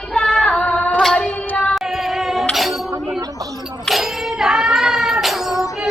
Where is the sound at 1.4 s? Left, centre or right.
Left.